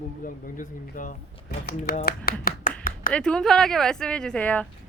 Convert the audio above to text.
본부장 명재승입니다. 반갑습니다. 네, 두 분 편하게 말씀해 주세요.